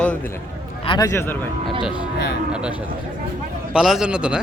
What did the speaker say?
কত দিলেন? 28,000 ভাই। 28। হ্যাঁ। 28,000। পালার জন্য তো না?